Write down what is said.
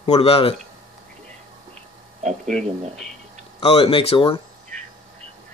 What about it? I put it in there. Oh, it makes ore?